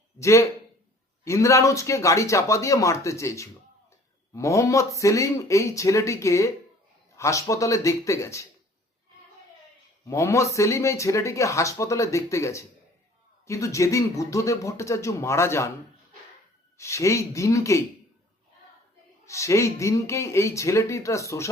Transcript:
যে ইন্দ্রানুজকে গাড়ি চাপা দিয়ে মারতে চেয়েছিল। মোহাম্মদ সেলিম এই ছেলেটিকে হাসপাতালে দেখতে গেছে। মোহাম্মদ সেলিম এই ছেলেটিকে হাসপাতালে দেখতে গেছে, কিন্তু যেদিন বুদ্ধদেব ভট্টাচার্য মারা যান সেই দিনকেই এই ছেলেটি তার সোশ্যাল